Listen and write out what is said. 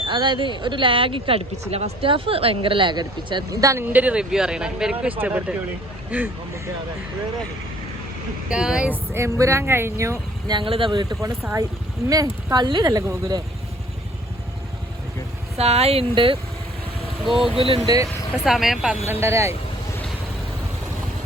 അതായത് ഒരു ലാഗ് ഒക്കെ അടുപ്പിച്ചില്ല. ഫസ്റ്റ് ഹാഫ് ഭയങ്കര ലാഗ് അടുപ്പിച്ച. ഇതാണ് എന്റെ ഒരു റിവ്യൂ അറിയണം. ഇവർക്കും ഇഷ്ടപ്പെട്ടു. ഗായ്സ്, എമ്പുരാൻ കഴിഞ്ഞു. ഞങ്ങളിതാ വീട്ടിൽ പോണ. സായി ഇമ്മേ തള്ളിടല്ലേ ഗോകുലേ. സായി ഉണ്ട്, ഗോകുലുണ്ട്. ഇപ്പൊ സമയം 12:30 ആയി.